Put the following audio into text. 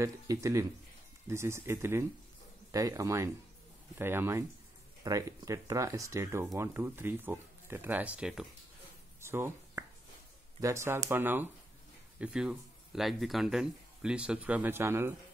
That ethylene, this is ethylene diamine tetraaceto, 1 2 3 4 tetraaceto. So that's all for now. If you like the content, please subscribe my channel.